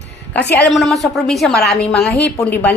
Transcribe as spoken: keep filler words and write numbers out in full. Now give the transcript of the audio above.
Kasi alam mo naman sa probinsya, maraming mga hipon, di ba?